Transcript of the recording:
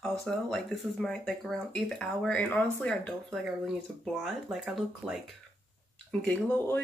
Also, like this is my like around 8th hour, and honestly, I don't feel like I really need to blot. Like I look like I'm getting a little oily.